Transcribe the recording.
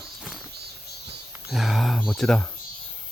야, 멋지다.